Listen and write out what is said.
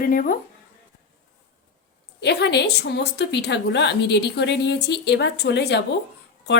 নেব। এখানে সমস্ত পিঠাগুলো আমি রেডি করে নিয়েছি। এবার চলে যাব।